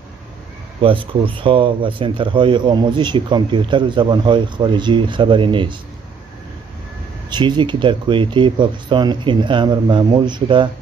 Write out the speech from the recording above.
و از کورس ها و سنترهای آموزش کامپیوتر و زبانهای خارجی خبری نیست. چیزی که در کویته پاکستان این امر معمول شده.